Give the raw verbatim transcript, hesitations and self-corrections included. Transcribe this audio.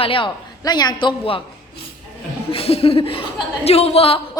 แล้วแล้วยางตกบวก อยู่บ่